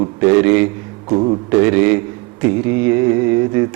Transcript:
കൂട്ടരെ കൂട്ടരെ തിരിയേത്.